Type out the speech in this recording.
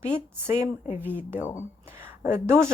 Під цим відео. Дуже